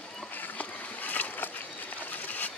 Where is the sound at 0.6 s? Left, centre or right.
Left.